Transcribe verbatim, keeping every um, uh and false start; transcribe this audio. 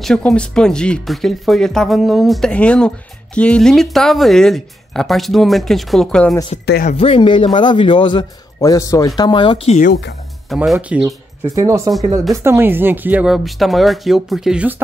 Tinha como expandir, porque ele foi, ele tava no terreno que limitava ele. A partir do momento que a gente colocou ela nessa terra vermelha maravilhosa, olha só, ele tá maior que eu, cara. Tá maior que eu. Vocês têm noção que ele é desse tamanhozinho aqui, agora o bicho tá maior que eu, porque justamente